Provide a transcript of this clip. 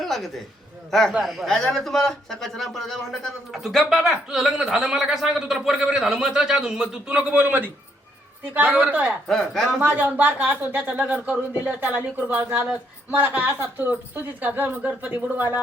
लागत आहे. हा, बरं, बरं. काय झालं तुम्हाला सकाळच्या रामपरा काय भांडण करणार? तू गप बाबा, तुझं लग्न झालं, मला काय सांगत? तुला पोरग बरं झालं महत्वाचं अजून मग तू नको बोलू मधी. ती काय बरोबर. म्हणतोय? हा, काय म्हणतोय? माझ्याहून बारका असून त्याचं लग्न करून दिलं, त्याला लेकरू बाळ झालं. मला काय असा तुझीच का गणपती बुडवायला.